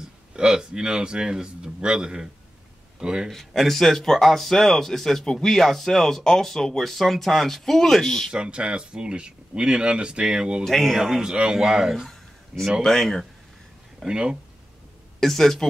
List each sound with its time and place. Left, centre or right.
0.3 s a man's voice: centre
3.3 s speech: centre
8.3 s speech: centre
10.6 s speech: centre
11.0 s a man's voice: centre
12.8 s speech: centre
14.0 s a man's voice: centre
15.1 s speech: centre